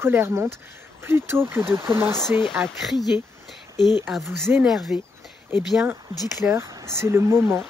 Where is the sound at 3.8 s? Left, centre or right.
Left.